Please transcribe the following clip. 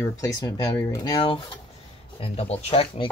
Replacement battery right now and double check, make